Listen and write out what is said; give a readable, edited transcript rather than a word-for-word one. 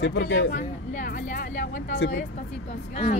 Sí, porque le ha aguantado esta situación.